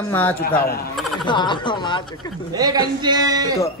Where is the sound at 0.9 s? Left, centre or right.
Centre.